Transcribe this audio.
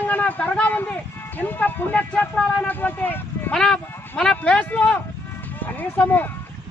తెలంగాణ దర్గా ఉంది. ఇంత పుణ్యక్షేత్రాలైనటువంటి మన ప్లేస్లో కనీసము